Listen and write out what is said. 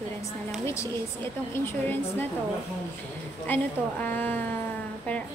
Insurance na lang. Which is, itong insurance na to, ano to, para,